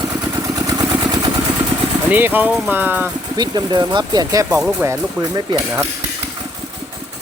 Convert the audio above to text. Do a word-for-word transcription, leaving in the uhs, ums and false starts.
อันนี้เขามาฟิตเดิมๆครับ เปลี่ยนแค่ปลอกลูกแหวนลูกปืนไม่เปลี่ยนนะครับ